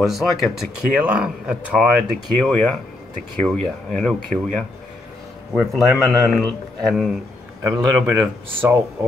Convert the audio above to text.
It's like a tequila, a Thai tequila, it'll kill you, with lemon and a little bit of salt.